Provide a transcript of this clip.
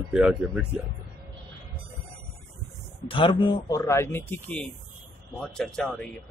पे आके मिट जाते हैं। धर्म और राजनीति की बहुत चर्चा हो रही है।